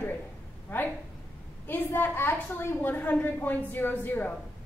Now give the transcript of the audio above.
Right? Is that actually 100.00?